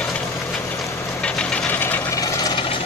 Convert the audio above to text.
(no speech)